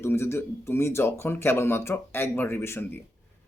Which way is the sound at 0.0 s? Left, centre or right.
Left.